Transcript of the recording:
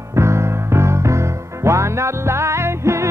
Why not lie here?